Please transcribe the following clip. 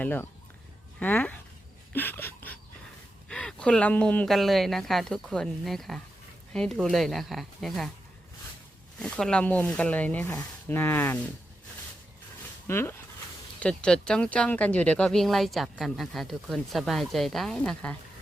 ลูก ฮะ คนละมุมกันเลยนะคะ ทุกคนเนี่ยค่ะ ให้ดูเลยนะคะเนี่ยค่ะ คนละมุมกันเลยเนี่ยค่ะ นาน จดจดจ้องจ้องกันอยู่เดี๋ยวก็วิ่งไล่จับกันนะคะ ทุกคนสบายใจได้นะคะ